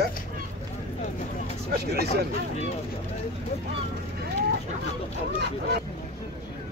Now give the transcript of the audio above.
اش العيساني.